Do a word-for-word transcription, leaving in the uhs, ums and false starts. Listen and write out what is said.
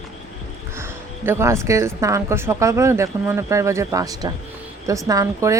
দেখো আজকে স্নান করে সকালবেলা দেখুন মানে প্রায় বাজে পাঁচটা, তো স্নান করে।